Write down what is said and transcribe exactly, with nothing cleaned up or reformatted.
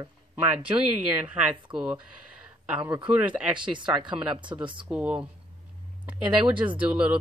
My junior year in high school, um, recruiters actually start coming up to the school, and they would just do little